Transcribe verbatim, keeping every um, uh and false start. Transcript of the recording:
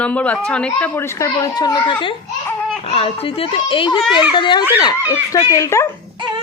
নম্বর বাচ্চা অনেকটা পরিষ্কার পরিচ্ছন্ন থাকে। আর তৃতীয়ত এই যে তেলটা দেওয়া হয়েছে না, এক্সট্রা তেলটা।